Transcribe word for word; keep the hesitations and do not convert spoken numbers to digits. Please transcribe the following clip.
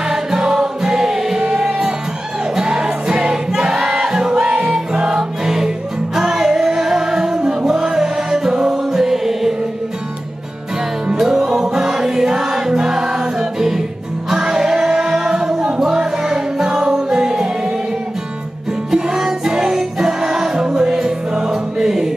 And only. Can't take that away from me. I am the one and only. Nobody I'd rather be. I am the one and only. You can't take that away from me.